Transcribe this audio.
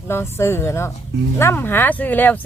เนาะซื้อเนาะนำหาซื้อแล้ว